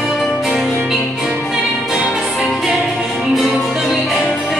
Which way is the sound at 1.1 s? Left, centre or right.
Centre.